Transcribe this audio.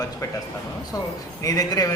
ఖర్చు పెట్టేస్తాను. సో నీ దగ్గర ఏమైనా